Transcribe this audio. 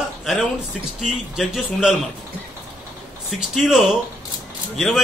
Around 60 judges ఉండాలి మనకి. 60లో 20.